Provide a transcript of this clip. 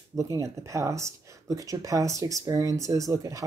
Looking at the past, look at your past experiences, look at how